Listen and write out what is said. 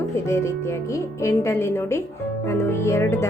ಇದೇ ರೀತಿಯಾಗಿ ಎಂಡಲ್ಲಿ ನೋಡಿ, ನಾನು ಎರಡು.